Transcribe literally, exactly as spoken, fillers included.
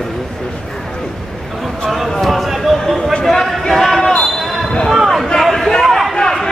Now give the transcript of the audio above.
Come on, Jay, get up.